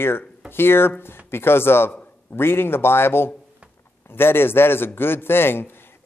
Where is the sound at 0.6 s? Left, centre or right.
Left.